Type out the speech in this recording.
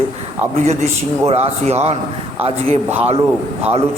আপনি যদি সিংহ রাশি হন, আজকে ভালো ভালো।